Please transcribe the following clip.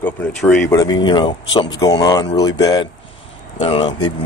Up in a tree, but I mean, you know, something's going on really bad. I don't know, maybe.